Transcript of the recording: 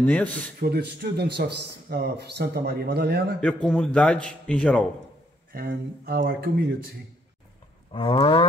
For the students of Santa Maria Madalena e comunidade em geral. And our community.